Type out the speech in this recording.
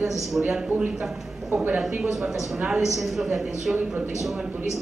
De seguridad pública, operativos vacacionales, centros de atención y protección al turista.